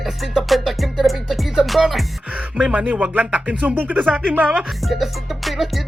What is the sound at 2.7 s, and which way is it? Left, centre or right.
Speech, right.